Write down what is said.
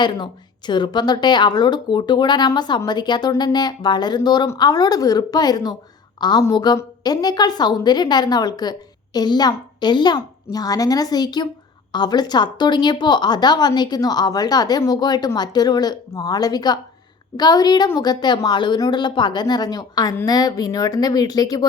ആയിരുന്നു. ചെറുപ്പം തൊട്ടേ അവളോട് കൂട്ടുകൂടാൻ അമ്മ സമ്മതിക്കാത്തോണ്ട് തന്നെ വളരുന്തോറും അവളോട് വെറുപ്പായിരുന്നു. ആ മുഖം എന്നേക്കാൾ സൗന്ദര്യം ഉണ്ടായിരുന്നു അവൾക്ക്. എല്ലാം എല്ലാം ഞാനെങ്ങനെ സഹിക്കും? അവള് ചത്തൊടുങ്ങിയപ്പോ അതാ വന്നേക്കുന്നു അവളുടെ അതേ മുഖമായിട്ട് മറ്റൊരുവള്, മാളവിക. ഗൗരിയുടെ മുഖത്ത് മാളുവിനോടുള്ള പക നിറഞ്ഞു. അന്ന് വിനോട്ടന്റെ വീട്ടിലേക്ക്.